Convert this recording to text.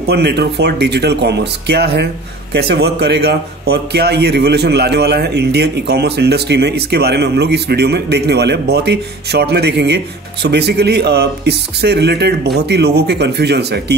Open network for digital commerce क्या है, कैसे वर्क करेगा और क्या ये रिवोल्यूशन लाने वाला है Indian e commerce industry में, इसके बारे में हम लोग इस वीडियो में देखने वाले हैं। बहुत ही शॉर्ट में देखेंगे। सो बेसिकली इससे रिलेटेड बहुत ही लोगों के कंफ्यूजन्स है कि।